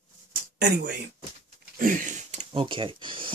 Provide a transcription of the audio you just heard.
Anyway, okay.